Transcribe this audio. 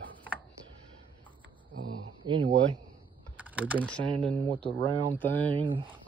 Anyway, we've been sanding with the round thing.